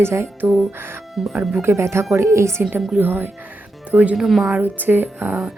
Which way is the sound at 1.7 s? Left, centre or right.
Right.